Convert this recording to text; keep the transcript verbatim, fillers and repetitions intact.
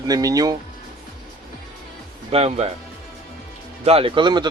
Меню B M W. Далі, коли ми.